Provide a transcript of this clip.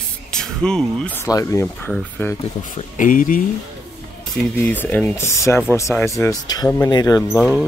Two, slightly imperfect. They go for 80. See these in several sizes. Terminator low.